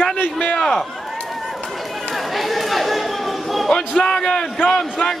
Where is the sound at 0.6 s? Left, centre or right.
Centre.